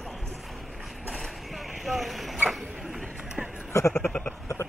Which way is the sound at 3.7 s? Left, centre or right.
Left.